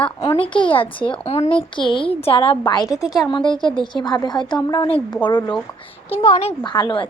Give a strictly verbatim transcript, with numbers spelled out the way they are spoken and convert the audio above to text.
অনেকেই আছে, অনেকেই যারা বাইরে থেকে আমাদেরকে দেখে ভাবে হয়তো আমরা অনেক বড় লোক কিংবা অনেক ভালো আছি।